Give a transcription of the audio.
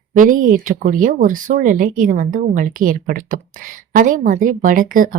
வெளியேற்றக்கூடிய ஒரு சூழ்நிலை இது வந்து உங்களுக்கு ஏற்படுத்தும். அதே மாதிரி வடக்கு.